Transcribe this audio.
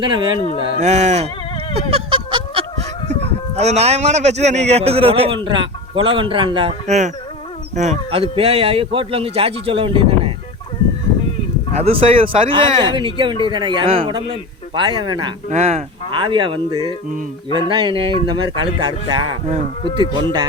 தானே வேணும்ல. அது நியாயமான பேச்சு தான் நீங்க பேசுறது. கொலை பண்றான், கொலை பண்றான்ல, அது பேயாகி கோர்ட்ல வந்து சாட்சி சொல்ல வேண்டியது தானே. அது சரிதான். ஆவியாவே நிக்க வேண்டியது தானே. யாரும் உடம்புல பாய வேணாம். ஆவியா வந்து இவன் தான் என்னை இந்த மாதிரி கழுத்தை அறுத்தான், குத்தி கொண்டான்.